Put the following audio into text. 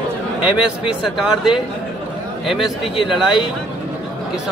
MSP सरकार दे, MSP की लड़ाई।